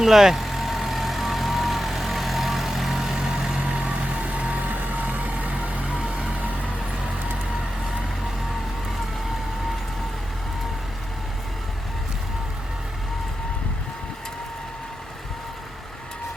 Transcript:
เลย